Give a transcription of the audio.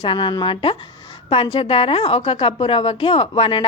అనమాట. పంచదార ఒక కప్పు రవ్వకి 1.